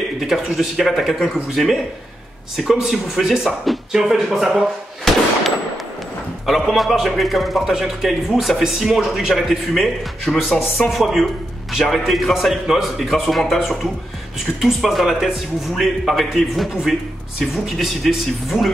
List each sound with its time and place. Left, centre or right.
0.2 s speech: centre
6.4 s speech: centre
10.9 s speech: centre